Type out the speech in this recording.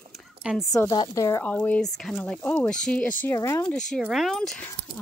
And so that they're always kind of like, oh, is she around? Is she around?